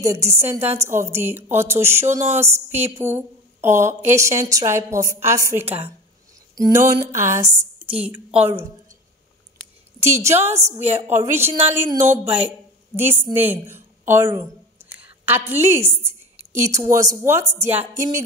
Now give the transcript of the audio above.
The descendant of the autochthonous people or ancient tribe of Africa, known as the Oru. The Ijaws were originally known by this name, Oru. At least, it was what their